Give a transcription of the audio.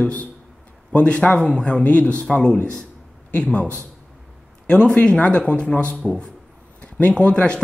Quando estavam reunidos, falou-lhes: Irmãos, eu não fiz nada contra o nosso povo, nem contra as